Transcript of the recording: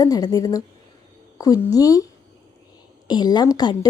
നടന്നിരുന്നു. കുഞ്ഞി എല്ലാം കണ്ടു.